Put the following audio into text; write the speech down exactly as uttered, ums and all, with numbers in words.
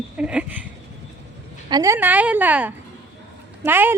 ಅಂದ್ರೆ ನಾಯಲ್ಲ ನಾಯಲ್ಲ.